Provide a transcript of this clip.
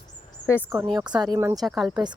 వేసుకొని ఒకసారి మంచిగా కలిపేసుకొని.